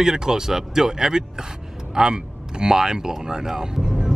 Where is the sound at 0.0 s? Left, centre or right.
Centre.